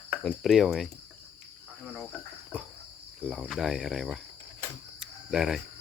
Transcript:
มันเปรี้ยวไง เอาให้มันออก เราได้อะไรวะ ได้อะไร